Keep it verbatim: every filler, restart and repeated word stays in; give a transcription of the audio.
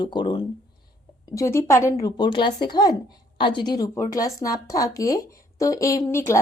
করুন। যদি পারেন রুপোর গ্লাসে খান, আর যদি রুপোর গ্লাস না থাকে তো এমনি গ্লাস।